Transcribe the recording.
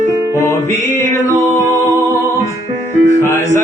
Повільно, хай.